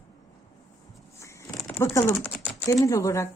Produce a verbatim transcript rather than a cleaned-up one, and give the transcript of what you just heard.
Bakalım genel olarak.